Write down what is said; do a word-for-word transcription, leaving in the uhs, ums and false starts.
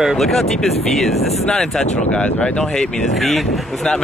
Look how deep this V is. This is not intentional, guys, right? Don't hate me. This V was not